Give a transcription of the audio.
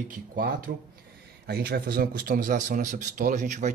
4. A gente vai fazer uma customização nessa pistola, a gente vai